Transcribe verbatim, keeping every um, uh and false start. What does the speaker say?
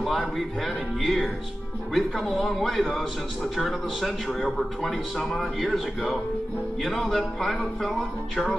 July we've had in years. We've come a long way, though, since the turn of the century over twenty some odd years ago. You know that pilot fella, Charles?